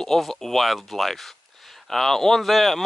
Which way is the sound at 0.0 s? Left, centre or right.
Centre.